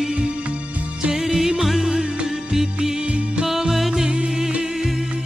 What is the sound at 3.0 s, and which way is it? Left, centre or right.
Music, right.